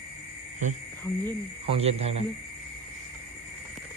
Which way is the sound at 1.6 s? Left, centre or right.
Right.